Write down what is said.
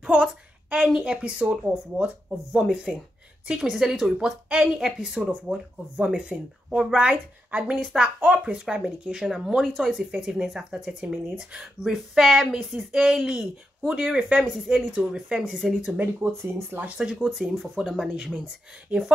Report any episode of what? Of vomiting. Teach Mrs. Ailey to report any episode of what? Of vomiting. All right. Administer all prescribed medication and monitor its effectiveness after 30 minutes. Refer Mrs. Ailey. Who do you refer Mrs. Ailey to? Refer Mrs. Ailey to medical team slash surgical team for further management. Inform